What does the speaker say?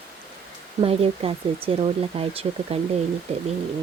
മഴയൊക്കെ ആസ്വദിച്ച് റോഡിലെ കാഴ്ചയൊക്കെ കണ്ടു കഴിഞ്ഞിട്ട് ദേ.